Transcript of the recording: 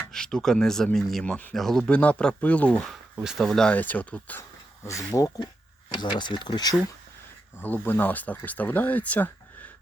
Штука незамінима. Глибина пропилу виставляється отут збоку. Зараз відкручу. Глибина ось так виставляється.